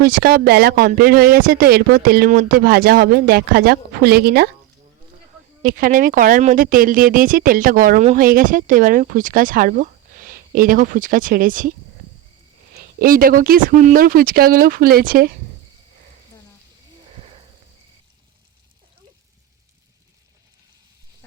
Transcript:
ফুচকা বেলা complete হয়ে গেছে, তো এরপর তেলের মধ্যে ভাজা হবে, দেখা যাক ফুলে কিনা। এখানে আমি কড়ার মধ্যে তেল দিয়ে দিয়েছি, তেলটা গরমও হয়ে গেছে। তো এবার আমি ফুচকা ছাড়বো। এই দেখো ফুচকা ছেড়েছি, এই দেখো কি সুন্দর ফুচকাগুলো ফুলেছে।